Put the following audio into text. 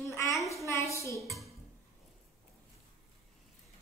And smash it.